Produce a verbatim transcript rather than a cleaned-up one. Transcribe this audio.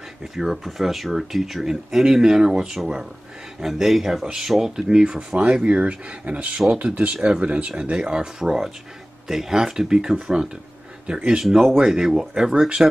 If you're a professor or teacher in any manner whatsoever. And they have assaulted me for five years and assaulted this evidence, and they are frauds. They have to be confronted. There is no way they will ever accept.